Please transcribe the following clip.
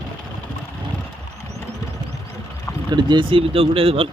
ఇక్కడ జేసీబీతో కూడా వర్క్.